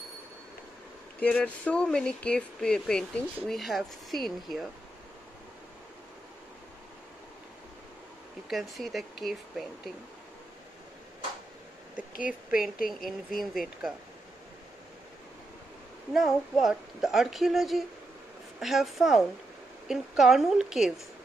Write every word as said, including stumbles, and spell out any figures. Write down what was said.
There are so many cave paintings we have seen here. You can see the cave painting. The cave painting in Bhimbetka. Now what the archaeology have found in Karnul caves.